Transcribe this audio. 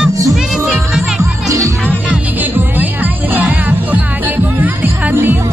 मेरी सीट में बैठे। मैं आपको आगे को दिखाती हूँ।